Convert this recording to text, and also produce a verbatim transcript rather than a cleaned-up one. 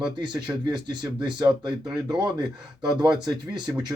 тисяча двісті сімдесят три дрони та двадцять вісім.